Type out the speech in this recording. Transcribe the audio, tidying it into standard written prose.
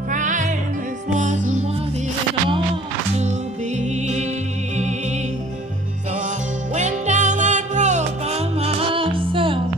Crying this wasn't what it ought to be. So I went down that road by myself.